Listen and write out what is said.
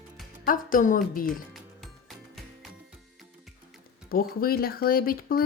Автомобіль. По хвилях лебідь пливе.